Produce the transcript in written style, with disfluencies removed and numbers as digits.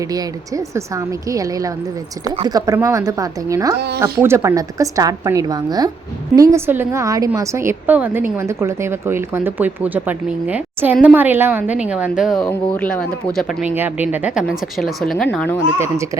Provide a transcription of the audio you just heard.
Ready ஆகிடுச்சு. So சாமிக்கு இலையில வந்து வச்சுட்டு அதுக்கப்புறமா வந்து பார்த்தீங்கன்னா பூஜை பண்ணதுக்கு ஸ்டார்ட் பண்ணிடுவாங்க. நீங்கள் சொல்லுங்கள், ஆடி மாதம் எப்போ வந்து நீங்கள் வந்து குலதெய்வ கோயிலுக்கு வந்து போய் பூஜை பண்ணுவீங்க? ஸோ எந்த மாதிரிலாம் வந்து நீங்கள் வந்து உங்கள் ஊரில் வந்து பூஜை பண்ணுவீங்க அப்படின்றத கமெண்ட் செக்ஷனில் சொல்லுங்கள். நானும் வந்து தெரிஞ்சுக்கிறேன்.